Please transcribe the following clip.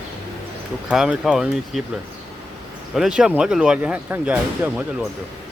ลูกค้าไม่เข้าไม่มีคลิปเลย ตอนนี้เชื่อมหัวจรวดนะฮะช่างใหญ่เชื่อมหัวจรวดอยู่